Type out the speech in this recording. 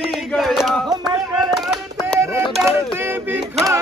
गया। मैं तेरे दर से भी।